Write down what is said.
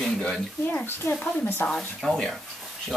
Being good. Yeah, she get a puppy massage. Oh yeah. She